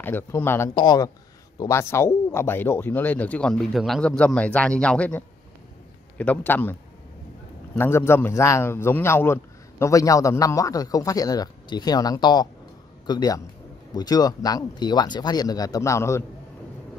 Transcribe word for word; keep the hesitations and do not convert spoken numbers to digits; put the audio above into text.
Được, hôm nào nắng to cơ, độ ba mươi sáu ba mươi bảy độ thì nó lên được, chứ còn bình thường nắng dâm dâm này ra như nhau hết nhé. Cái tấm trăm này nắng dâm dâm này ra giống nhau luôn, nó vênh nhau tầm năm oát thôi, không phát hiện ra được. Chỉ khi nào nắng to cực điểm buổi trưa nắng thì các bạn sẽ phát hiện được là tấm nào nó hơn.